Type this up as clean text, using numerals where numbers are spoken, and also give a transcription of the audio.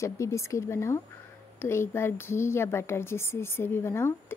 जब भी बिस्किट बनाओ तो एक बार घी या बटर जिससे भी बनाओ तो।